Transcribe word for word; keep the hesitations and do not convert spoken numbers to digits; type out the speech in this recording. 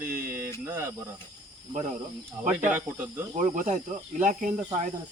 ಇಂದ ಬರೋರು. ಬರೋರು. ಅವರೇ ಗಿಡ ಕೊಟ್ಟದ್ದು. ಗೊ- ಗೊತ್ತಾಯ್ತು. ಇಲಾಖೆಯಿಂದ ಸಹಾಯಧನ.